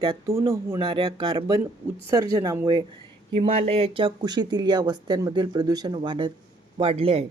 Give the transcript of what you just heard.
त्यातून होणाऱ्या कार्बन उत्सर्जनामुळे हिमालयाच्या कुशीतील या वस्त्यांमधील प्रदूषण वाढले आहे.